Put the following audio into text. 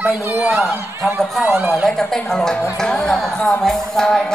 ไม่รู้ว่าทำกับข้าวอร่อยและจะเต้นอร่อยเหมือนฝีมือทำกับข้าวไหม ใช่